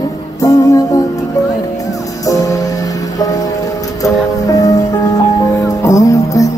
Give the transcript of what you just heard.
Open.